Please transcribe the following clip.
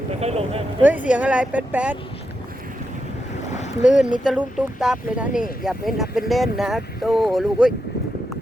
ค่อยๆลงนะ เฮ้ย เสียงอะไรแป๊ดแป๊ด ลื่นนี่ตะลุมตุ้มตับเลยนะนี่ อย่าเป็นทำเป็นเล่นนะโตลูกเอ้ย